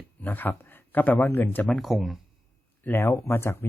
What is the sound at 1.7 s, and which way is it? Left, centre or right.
Speech, centre.